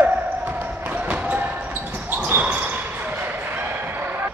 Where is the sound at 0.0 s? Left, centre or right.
Right.